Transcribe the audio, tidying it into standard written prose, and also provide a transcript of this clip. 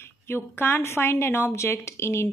You can't find an object in